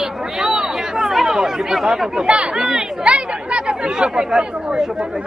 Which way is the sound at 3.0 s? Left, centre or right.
Right.